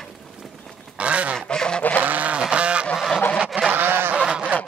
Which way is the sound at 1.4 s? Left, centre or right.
Left.